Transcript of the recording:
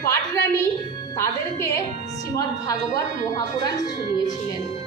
পাটরানী তাদেরকে শ্রীমদ্ ভাগবত মহাপুরাণ শুনিয়েছিলেন।